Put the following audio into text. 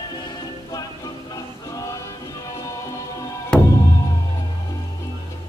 Año tras año.